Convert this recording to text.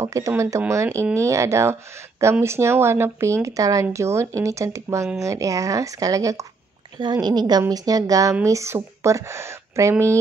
Oke teman-teman, ini ada gamisnya warna pink. Kita lanjut. Ini cantik banget ya. Sekali lagi aku bilang, ini gamisnya gamis super premium.